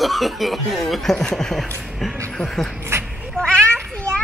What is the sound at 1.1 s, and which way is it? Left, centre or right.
Speech, centre.